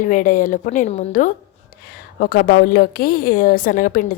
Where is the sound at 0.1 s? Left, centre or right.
Left.